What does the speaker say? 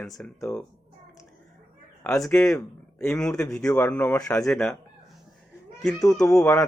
তো আজকে এই মুহূর্তে ভিডিও বানানো আমার সাজে না, কিন্তু তবুও।